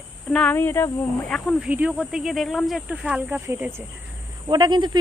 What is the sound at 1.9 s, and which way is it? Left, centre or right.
Speech, centre.